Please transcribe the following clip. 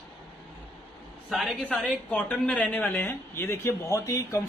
सारे के सारे कॉटन में रहने वाले हैं। ये देखिए बहुत ही।